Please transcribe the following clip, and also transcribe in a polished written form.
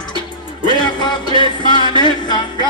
Wake up this morning, thank God.